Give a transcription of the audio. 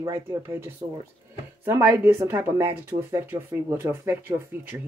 Right there, Page of Swords. Somebody did some type of magic to affect your free will, to affect your future.